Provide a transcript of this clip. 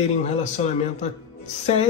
Um relacionamento sério.